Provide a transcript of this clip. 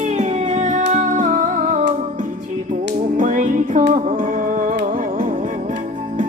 一去不回头。